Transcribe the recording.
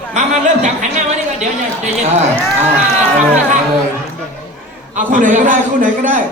มามาเริ่มจากหันหน้ามานี่ก่อนเดี๋ยวใจเย็น เอาเลยเอาเลย เอา คู่ไหนก็ได้คู่ไหนก็ได้